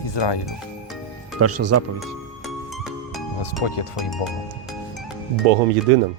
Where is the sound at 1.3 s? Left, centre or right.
Right.